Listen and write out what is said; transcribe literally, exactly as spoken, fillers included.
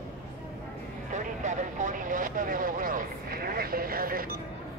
thirty-seven forty North Murillo Road, Unit eight hundred.